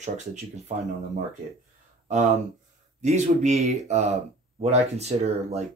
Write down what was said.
Trucks that you can find on the market. These would be what I consider like